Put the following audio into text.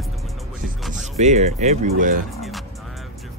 Just despair everywhere.